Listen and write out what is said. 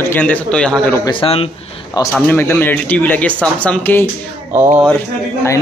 देख सकते हो यहाँ के लोकेशन, और सामने में एकदम एलईडी टीवी लगे सैमसंग के, और आईना।